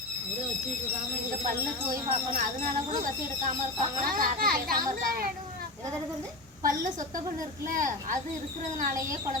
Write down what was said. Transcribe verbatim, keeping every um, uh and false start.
அப்படியே வச்சுட்டு இருக்காம. இந்த பல்லு போய் பார்க்கணும். அதனால கூட பசி எடுக்காம இருப்பாங்களா, யார்ட்டையும் பேசாம இருப்பாங்க. என்ன வந்து? பல்லு சொத்த பல்லு இருக்குல்ல, அது இருக்கிறதுனாலயே குழந்தை.